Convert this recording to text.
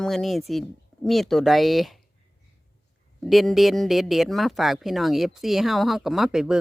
มื้อนี้สิมีตัวใด เด่นเด่นเด็ดเด็ดมาฝากพี่น้อง FC เฮาเฮาก็มาไปเบิ่ง